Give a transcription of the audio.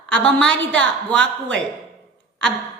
അപമാനിത വാക്കുകൾ.